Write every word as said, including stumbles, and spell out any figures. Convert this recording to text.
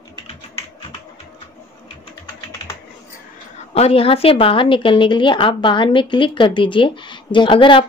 और यहाँ से बाहर निकलने के लिए आप बाहर में क्लिक कर दीजिए। अगर आप।